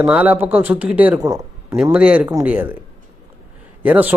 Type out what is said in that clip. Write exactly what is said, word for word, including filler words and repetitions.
நாலா பக்கம் சுற்றிக்கிட்டே இருக்கணும், நிம்மதியாக இருக்க முடியாது. ஏன்னா.